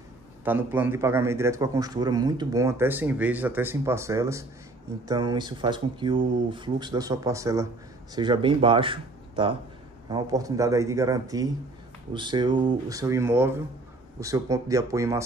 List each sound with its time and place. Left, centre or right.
0.5 s a man's voice: centre